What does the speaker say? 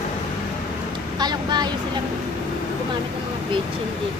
Akala ko ba ayaw sila gumamit ng mga page, hindi.